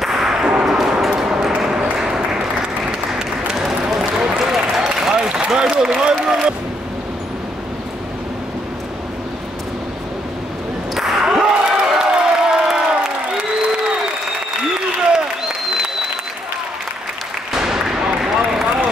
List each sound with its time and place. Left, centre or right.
0.0 s whip: centre
0.7 s bow-wow: centre
1.0 s ping: centre
2.0 s applause: centre
5.9 s a sound: centre
11.0 s basketball bounce: centre
11.9 s a sound: centre
15.1 s applause: centre
17.5 s a sound: centre